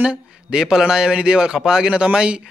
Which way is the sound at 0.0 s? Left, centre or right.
Right.